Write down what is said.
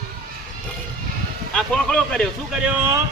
આ કોકડો કર્યો. શું કર્યો?